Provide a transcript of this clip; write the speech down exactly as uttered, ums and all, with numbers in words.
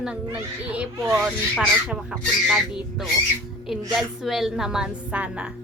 Nang nag-iipon para siya makapunta dito. In God's will naman sana.